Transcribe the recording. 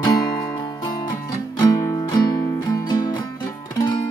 (no speech)